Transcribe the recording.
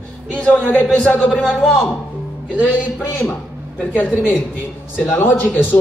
Bisogna che hai pensato prima all'uomo, che deve dire prima, perché altrimenti se la logica è solo